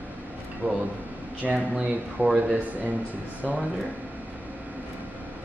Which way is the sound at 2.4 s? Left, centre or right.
Right.